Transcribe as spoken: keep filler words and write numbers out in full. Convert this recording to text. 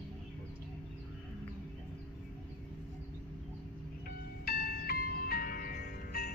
(no speech)